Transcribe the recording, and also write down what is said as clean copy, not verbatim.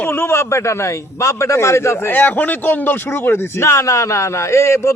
কোনো বাপ বেটা নাই, বাপ বেটা বাড়িতে আছে। এখনই কোন দল শুরু করে দিছি। না না না না, এই।